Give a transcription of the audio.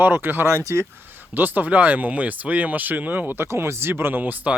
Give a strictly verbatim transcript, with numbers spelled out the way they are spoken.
Два роки гарантії. Доставляємо ми своєю машиною у такому зібраному стані.